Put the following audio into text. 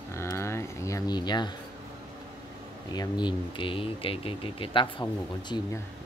Đấy, anh em nhìn nhá. Anh em nhìn cái tác phong của con chim nhá.